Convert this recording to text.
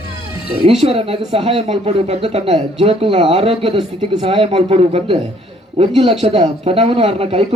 ಈಶ್ವರನಾಗ ಸಹಾಯ ಮಲ್ಪಡು ಬಂದು, ತನ್ನ ಜೋಕುಲ ಆರೋಗ್ಯದ ಸ್ಥಿತಿಗೆ ಸಹಾಯ ಮಲ್ಪಡು ಬಂದು 1 ಲಕ್ಷದ ಪಣವನ್ನು ಅರ್ನ ಕೈ.